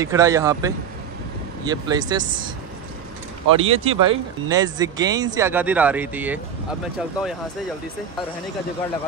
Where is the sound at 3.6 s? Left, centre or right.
Right.